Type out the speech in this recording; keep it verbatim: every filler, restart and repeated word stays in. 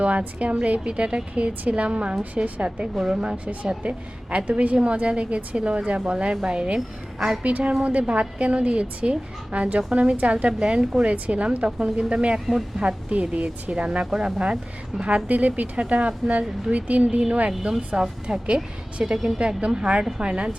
তো আজকে আমরা এই পিঠাটা খেয়েছিলাম মাংসের সাথে, গরুর মাংসের সাথে। এত বেশি মজা লেগেছিল যা বলার বাইরে। আর পিঠার মধ্যে ভাত কেন দিয়েছি, যখন আমি চালটা ব্লেন্ড করেছিলাম তখন কিন্তু আমি এক মুঠ ভাত দিয়ে দিয়েছি, রান্না করা ভাত। ভাত দিলে পিঠাটা আপনার দুই তিন দিনও একদম সফট থাকে, সেটা কিন্তু একদম হার্ড হয় না।